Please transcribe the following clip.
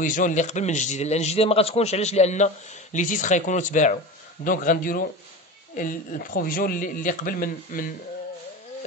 اللي قبل من الجديدة، لأن الجديدة ما غتكونش. علاش؟ لأن les titres غيكونوا تباعوا. Donc غنديروا ال provision اللي قبل من.